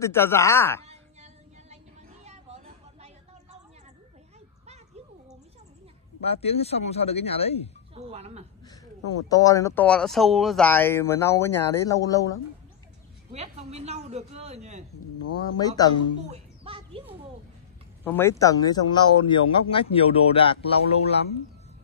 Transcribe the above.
Thì chả giá. 3 tiếng xong làm sao được cái nhà đấy. Nó to thì nó to, nó sâu, nó dài mà lau cái nhà đấy lâu lâu lắm. Quét xong mới lau được cơ nhỉ. Nó mấy tầng. Nó mấy tầng ấy, xong lau nhiều ngóc ngách, nhiều đồ đạc, lau lâu lắm.